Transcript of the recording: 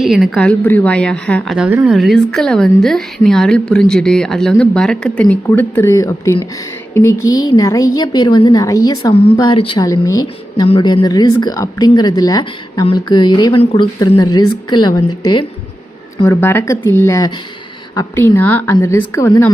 எனக்கு அருள் புரிவாயாக. அதாவது என்னோட ரிஸ்கில் வந்து நீ அருள் புரிஞ்சிடு, அதில் வந்து பரக்கத்தை நீ கொடுத்துரு அப்படின்னு. இன்றைக்கி நிறைய பேர் வந்து நிறைய சம்பாரித்தாலுமே நம்மளுடைய அந்த ரிஸ்க் அப்படிங்கிறதுல நம்மளுக்கு இறைவன் கொடுத்துருந்த ரிஸ்கில் வந்துட்டு ஒரு பரக்கத்து இல்லை அப்படின்னா அந்த ரிஸ்க்கு வந்து.